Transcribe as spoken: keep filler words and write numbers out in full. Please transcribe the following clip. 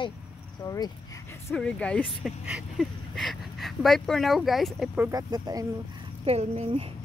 Ay, sorry. Sorry, guys. Bye for now, guys. I forgot that I'm filming.